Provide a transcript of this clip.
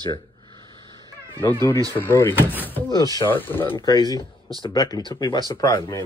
Here. No duties for Brody. A little sharp, but nothing crazy. Mr. Beckham, you took me by surprise, man.